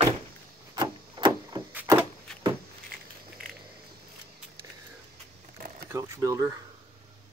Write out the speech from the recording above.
The Coachbuilder.